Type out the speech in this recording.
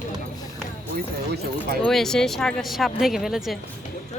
ও এসে সাপ দেখে ফেলেছে।